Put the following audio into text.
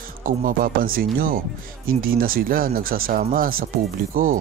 Kung mapapansin nyo, hindi na sila nagsasama sa publiko.